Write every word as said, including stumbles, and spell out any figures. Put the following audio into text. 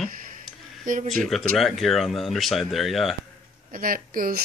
So you've got the rat gear on the underside there, yeah. And that goes.